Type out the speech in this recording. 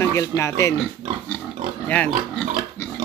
Ng gilt natin. Yan.